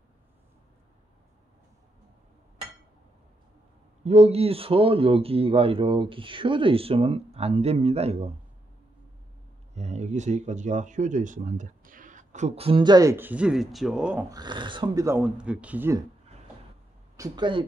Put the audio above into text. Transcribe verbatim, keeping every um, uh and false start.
여기서 여기가 이렇게 휘어져 있으면 안 됩니다. 이거. 예, 여기서 여기까지가 휘어져 있으면 안 돼. 그 군자의 기질 있죠. 선비다운 그 기질. 주간이.